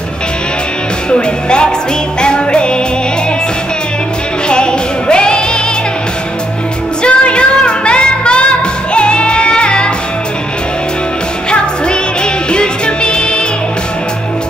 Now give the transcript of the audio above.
Bring back sweet memories. Hey, rain, do you remember? Yeah, how sweet it used to be.